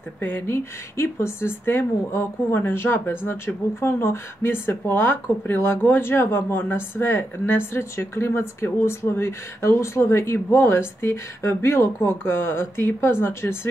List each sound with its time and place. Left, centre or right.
0.2 s speech: left